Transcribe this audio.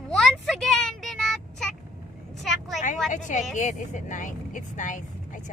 Once again, did not check like what it I check is. It. Is it nice? It's nice. I check.